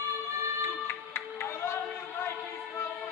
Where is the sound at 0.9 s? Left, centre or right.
Left.